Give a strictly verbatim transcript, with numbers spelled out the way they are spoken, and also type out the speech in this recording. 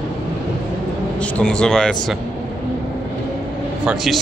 Что называется, фактически.